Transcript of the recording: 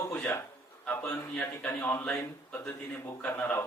पूजा आपण या ठिकाणी ऑनलाईन पद्धतीने बुक करणार आहोत.